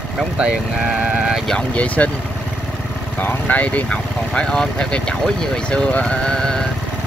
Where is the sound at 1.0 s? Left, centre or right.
Centre.